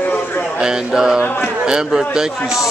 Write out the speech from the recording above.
And Amber, thank you.